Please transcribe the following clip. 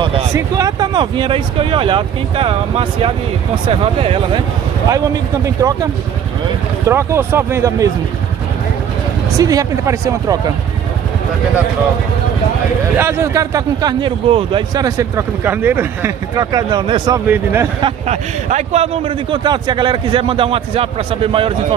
Cinco, ah, tá novinha, era isso que eu ia olhar. Quem tá amaciada e conservada é ela, né? Aí o amigo também troca? Troca ou só venda mesmo? Se de repente aparecer uma troca? Depende da troca. Às vezes o cara tá com um carneiro gordo, aí será que ele troca no carneiro? Troca não, né? Só vende, né? Aí qual é o número de contato? Se a galera quiser mandar um WhatsApp para saber maiores informações.